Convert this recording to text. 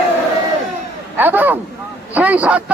এবং সেই 7টা।